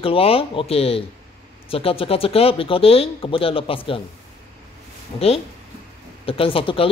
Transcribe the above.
Keluar, okey. Cakap, cakap, cakap, recording, kemudian lepaskan. Okey. Tekan satu kali.